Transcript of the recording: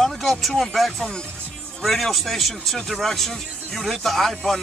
Want to go to and back from radio station to directions, you'd hit the I button.